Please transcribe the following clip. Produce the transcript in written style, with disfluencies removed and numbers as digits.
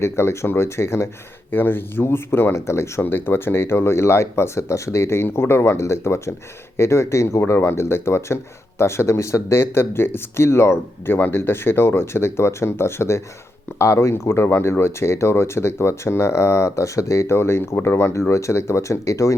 Collection রয়েছে এখানে। এখানে হিউজ পরিমাণে কালেকশন দেখতে পাচ্ছেন। এটা হলো লাইট পাসের, তার সাথে এটা ইনকুবেটর বান্ডিল দেখতে পাচ্ছেন, এটাও একটা ইনকুবেটর বান্ডিল দেখতে পাচ্ছেন। তার সাথে মিস্টার ডেথের যে স্কিল লর্ড যে বান্ডিলটা সেটাও রয়েছে দেখতে পাচ্ছেন। তার সাথে আরও ইনকুবেটর বান্ডিল রয়েছে, এটাও রয়েছে দেখতে পাচ্ছেন না। তার সাথে এটা হলো ইনকুবেটর বান্ডিল রয়েছে দেখতে পাচ্ছেন, এটাও।